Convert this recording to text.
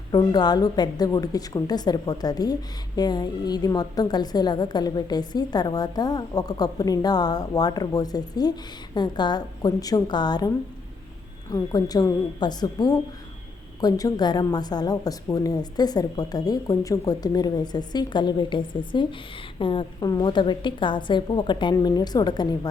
2 ఆలు పెద్ద ఉడికించుకుంటే సరిపోతుంది. ఇది మొత్తం కలిసేలాగా కలిపెట్టేసి తర్వాత ఒక కప్పు నిండా వాటర్ పోసేసి కొంచెం కారం, కొంచెం పసుపు, కొంచెం గరం మసాలా ఒక స్పూన్ వేస్తే సరిపోతుంది. కొంచెం కొత్తిమీర వేసేసి కలిపెట్టేసేసి మూత పెట్టి కాసేపు ఒక 10 మినిట్స్ ఉడకనివ్వాలి.